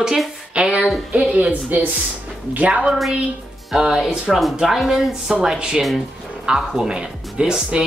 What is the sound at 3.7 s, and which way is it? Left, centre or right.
Speech, centre.